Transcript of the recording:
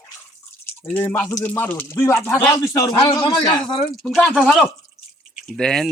এই যে মাছ যদি মারো দুই হাত ভাগ। জল দিস না ওর। ছাড়েন, জামাই গাছ ছাড়েন। তুমি গাছ ছাড়ো। দেখেন।